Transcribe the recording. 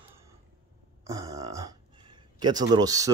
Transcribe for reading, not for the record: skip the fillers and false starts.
Gets a little